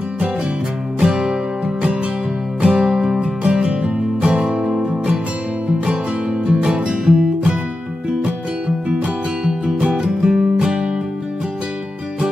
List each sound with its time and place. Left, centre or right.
0.9 s music: centre
2.6 s music: centre
3.2 s music: right
6.4 s music: right
10.0 s music: centre